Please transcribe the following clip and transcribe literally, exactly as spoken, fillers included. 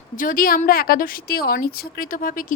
যদি আমরা একাদশীতে অনিচ্ছাকৃতভাবে।